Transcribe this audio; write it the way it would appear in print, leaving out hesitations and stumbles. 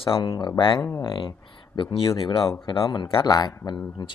Xong rồi bán được nhiêu thì bắt đầu khi đó mình cắt lại mình.